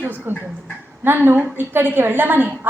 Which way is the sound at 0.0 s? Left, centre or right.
Right.